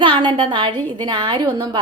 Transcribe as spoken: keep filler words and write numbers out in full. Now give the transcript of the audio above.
ഇതാണ് എന്റെ നാഴി. ഇതിനാരും ഒന്നും.